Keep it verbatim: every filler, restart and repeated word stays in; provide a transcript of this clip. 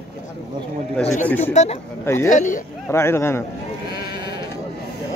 اييه راعي الغنم.